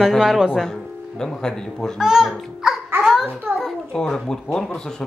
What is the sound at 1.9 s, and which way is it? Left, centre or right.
Speech, centre.